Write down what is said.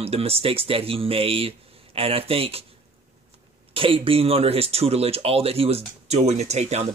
The mistakes that he made. And I think Cade being under his tutelage, all that he was doing to take down the